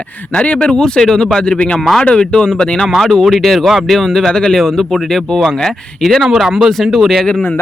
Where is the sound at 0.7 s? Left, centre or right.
Centre.